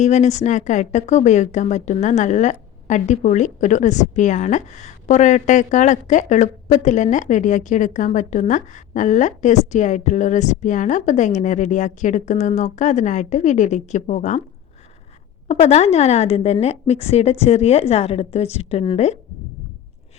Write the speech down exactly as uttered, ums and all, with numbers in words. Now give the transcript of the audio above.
Evening സ്നാക്കായിട്ടൊക്കെ ഉപയോഗിക്കാൻ പറ്റുന്ന നല്ല അടിപൊളി ഒരു റെസിപ്പിയാണ്. പൊറോട്ടയേക്കാളൊക്കെ എളുപ്പത്തിൽ തന്നെ റെഡിയാക്കിയെടുക്കാൻ പറ്റുന്ന നല്ല ടേസ്റ്റി ആയിട്ടുള്ള റെസിപ്പിയാണ്. അപ്പോൾ ഇതെങ്ങനെ റെഡിയാക്കിയെടുക്കുന്നത് നോക്കാം. അതിനായിട്ട് വീഡിയോയിലേക്ക് പോകാം. അപ്പോൾ അതാ ഞാൻ ആദ്യം തന്നെ മിക്സിയുടെ ചെറിയ ജാറെടുത്ത് വെച്ചിട്ടുണ്ട്.